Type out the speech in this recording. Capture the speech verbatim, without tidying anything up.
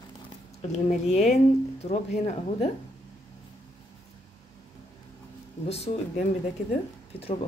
اللي مليان تراب هنا اهو ده. بصوا الجنب ده كده في تراب.